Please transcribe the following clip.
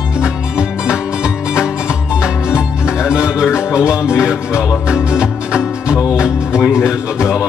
Another Columbia fella told Queen Isabella.